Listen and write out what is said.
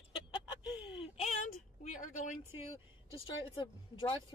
And we are going to just drive, it's a drive-through.